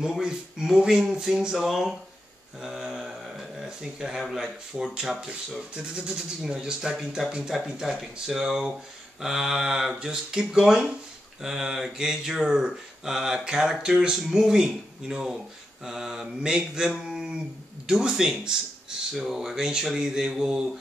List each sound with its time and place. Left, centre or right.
0.0 s speech: centre
2.6 s a sound: centre
4.2 s speech: centre